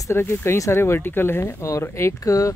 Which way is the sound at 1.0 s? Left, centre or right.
Left.